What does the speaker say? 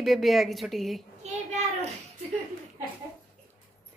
बेबे आ गई छोटी ही। ये प्यार।